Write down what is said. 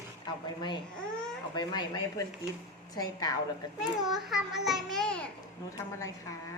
เอาใบไม้ เอาใบไม้ไม่เพื่อนติดใช้กาวแล้วก็ติด ไม่รู้ทำอะไรแม่ หนูทำอะไรคะ